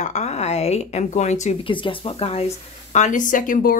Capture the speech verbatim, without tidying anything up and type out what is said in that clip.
I am going to, because guess what, guys? On this second board,